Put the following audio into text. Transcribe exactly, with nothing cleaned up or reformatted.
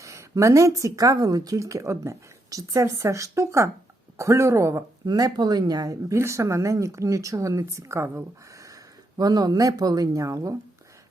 Мене цікавило тільки одне, чи ця вся штука кольорова не полиняє. Більше мене нічого не цікавило. Воно не полиняло.